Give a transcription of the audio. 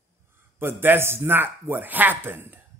But that's not what happened.